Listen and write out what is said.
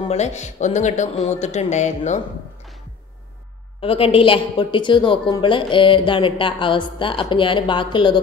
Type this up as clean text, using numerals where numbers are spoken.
ഒന്നും കിട്ടും മൂത്തിട്ടുണ്ടായിരുന്നു. അപ്പോൾ കണ്ടില്ലേ, പൊട്ടിച്ചു നോക്കുമ്പോൾ ഇതാണ് കേട്ടോ അവസ്ഥ. അപ്പോൾ ഞാൻ ബാക്കിയുള്ളതൊക്കെ